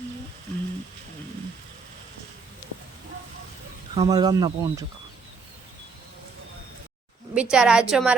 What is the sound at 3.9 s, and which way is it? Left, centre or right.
Speech, centre.